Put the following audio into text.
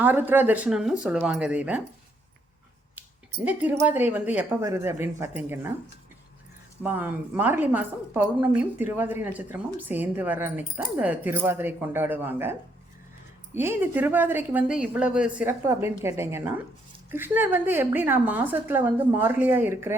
ஆருத்ரா தரிசனம்னு சொல்லுவாங்க தெய்வம். இந்த திருவாதிரை வந்து எப்போ வருது அப்படின்னு பார்த்தீங்கன்னா, மார்கழி மாதம் பௌர்ணமியும் திருவாதிரை நட்சத்திரமும் சேர்ந்து வர்ற அன்னைக்கு தான் இந்த திருவாதிரை கொண்டாடுவாங்க. ஏன் இந்த திருவாதிரைக்கு வந்து இவ்வளவு சிறப்பு அப்படின்னு கேட்டிங்கன்னா, கிருஷ்ணர் வந்து எப்படி நான் மாதத்தில் வந்து மார்கழியாக இருக்கிறேன்.